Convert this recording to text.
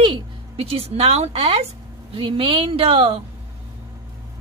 Which is known as remainder.